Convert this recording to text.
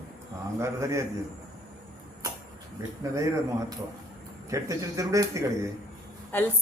ಹಂಗಾದ್ರೆ ಸರಿ ಆಯ್ತು. ಬೆಟ್ಟಿನ ಧೈರ್ಯ ಮಹತ್ವ. ಕೆಟ್ಟ ಚಿಂತೆ ರೂಢಿ ಗಳಿಗೆ. ಅಲ್ಲಿ.